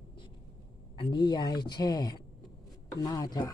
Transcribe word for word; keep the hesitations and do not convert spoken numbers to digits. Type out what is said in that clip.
อันนี้ยายแช่ น่าจะ